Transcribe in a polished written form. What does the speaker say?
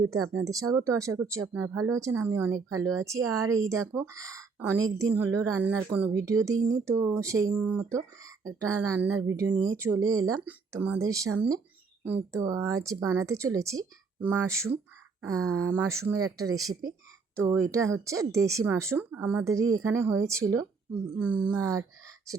আপনাদের স্বাগত। আশা করছি আপনারা ভালো আছেন, আমি অনেক ভালো আছি। আর এই দেখো, অনেক দিন হলো রান্নার কোনো ভিডিও দিইনি, তো সেই মতো একটা রান্নার ভিডিও নিয়ে চলে এলাম তোমাদের সামনে। তো আজ বানাতে চলেছি মাশরুমের একটা রেসিপি। তো এটা হচ্ছে দেশি মাশরুম, আমাদেরই এখানে হয়েছিল। আর।